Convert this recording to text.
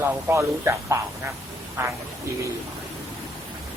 เราก็รู้จากข่าวนะทางทีวี